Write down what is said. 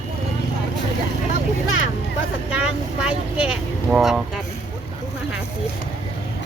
ปลาคุ้มล่างปลาสกางปลาอีแกะ อ๋อ รวมกันถุงละ 50